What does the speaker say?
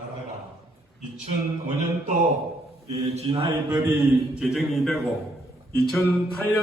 하다가 2005년도 진화위법이 제정이 되고 2008년.